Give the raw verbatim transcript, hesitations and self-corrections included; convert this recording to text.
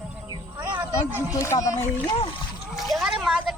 জুতোয় কাদা মেরে। এখানে মাছ।